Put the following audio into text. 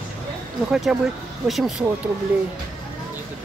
Ну, хотя бы 800 рублей.